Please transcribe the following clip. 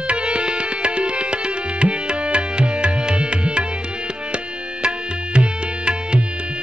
(no speech)